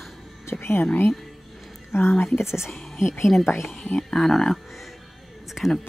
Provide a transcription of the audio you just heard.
Japan, right? I think it says painted by hand. I don't know. It's kind of